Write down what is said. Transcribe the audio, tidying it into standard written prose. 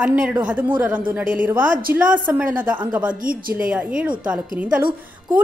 12, 13ರಂದು ನಡೆಯಲಿರುವ ಜಿಲ್ಲಾ ಸಮ್ಮೇಳನದ ಅಂಗವಾಗಿ ಜಿಲ್ಲೆಯ 7 ತಾಲೂಕಿನಿಂದಲೂ.